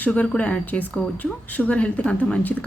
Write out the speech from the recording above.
Sugar కూడా add చేసుకోవచ్చు. Sugar హెల్త్కి అంత మంచిది.